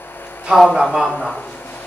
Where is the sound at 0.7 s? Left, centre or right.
Centre.